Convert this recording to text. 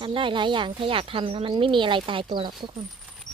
ทำได้หลายอย่างถ้าอยากทำนะมันไม่มีอะไรตายตัวหรอกทุกคน